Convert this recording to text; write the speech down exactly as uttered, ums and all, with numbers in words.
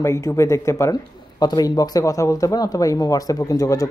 বা ইউটিউবে দেখতে পারেন, অথবা ইনবক্সে কথা বলতে পারেন, অথবা ইমো হোয়াটসঅ্যাপেও কিন্তু যোগাযোগ।